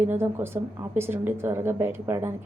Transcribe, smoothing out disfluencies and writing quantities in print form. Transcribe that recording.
వినోదం కోసం, ఆఫీసు నుండి త్వరగా బయటపడడానికి.